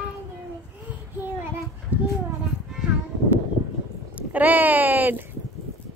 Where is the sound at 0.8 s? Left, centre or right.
Right.